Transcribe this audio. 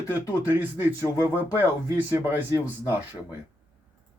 Тут різницю ВВП в 8 разів з нашими.